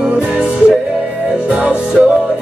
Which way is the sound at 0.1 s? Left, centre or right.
Centre.